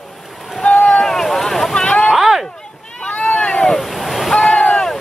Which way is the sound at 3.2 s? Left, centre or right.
Left.